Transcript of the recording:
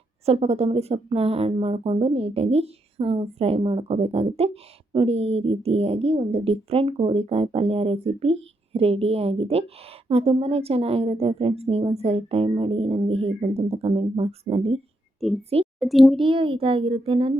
ಸ್ವಲ್ಪ ಕೊತ್ತಂಬರಿ ಸೊಪ್ಪನ್ನ ಆ್ಯಡ್ ಮಾಡಿಕೊಂಡು ನೀಟಾಗಿ ಫ್ರೈ ಮಾಡ್ಕೋಬೇಕಾಗುತ್ತೆ. ನೋಡಿ, ಈ ರೀತಿಯಾಗಿ ಒಂದು ಡಿಫ್ರೆಂಟ್ ಗೋರಿಕಾಯಿ ಪಲ್ಯ ರೆಸಿಪಿ ರೆಡಿಯಾಗಿದೆ. ತುಂಬಾ ಚೆನ್ನಾಗಿರುತ್ತೆ ಫ್ರೆಂಡ್ಸ್. ನೀವೊಂದು ಸರಿ ಟ್ರೈ ಮಾಡಿ ನನಗೆ ಹೇಗೆ ಬಂತು ಅಂತ ಕಮೆಂಟ್ ಬಾಕ್ಸ್ನಲ್ಲಿ ತಿಳಿಸಿ. ಇವತ್ತಿನ ವಿಡಿಯೋ ಇದಾಗಿರುತ್ತೆ. ನನ್ನ.